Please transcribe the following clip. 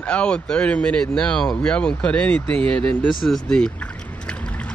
Hour 30 minute now. We haven't cut anything yet, and this is the